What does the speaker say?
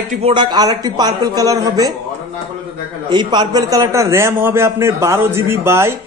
একটি প্রোডাক্ট আর একটি purple colour হবে। অর্ডার না করলে তো দেখালাম। এই পার্পল কালারটা র্যাম হবে আপনার 12 জিবি বাই।